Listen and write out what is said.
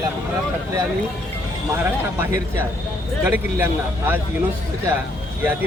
महाराष्ट्रातल्या आणि महाराष्ट्राबाहेरच्या गडकिल्ल्यांना आज युनेस्कोच्या यादी.